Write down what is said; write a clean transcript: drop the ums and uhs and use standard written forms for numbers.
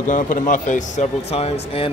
Gun put in my face several times, and